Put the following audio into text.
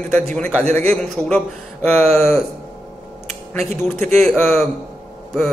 তার জীবনে কাজে লাগে। এবং সৌরভ নাকি দূর থেকে।